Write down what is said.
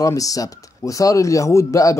السبت. وثار اليهود بقى.